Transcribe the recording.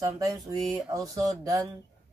Sometimes we also done.